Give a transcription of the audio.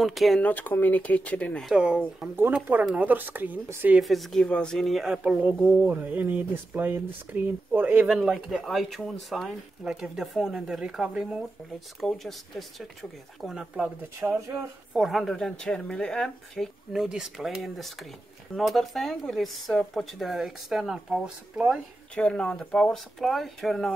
Cannot communicate to the net. So I'm gonna put another screen to see if it's give us any Apple logo or any display in the screen, or even like the iTunes sign, like if the phone in the recovery mode. Let's go just test it together. Gonna plug the charger, 410 milliamp, take no display in the screen. Another thing, let's put the external power supply, turn on the power supply, turn on.